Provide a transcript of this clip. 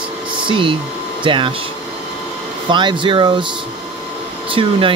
C-5002.